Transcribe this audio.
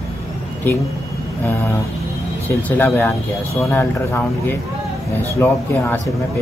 सिलसिला बयान किया है। सोना अल्ट्रासाउंड के स्लोप के अनासिर में।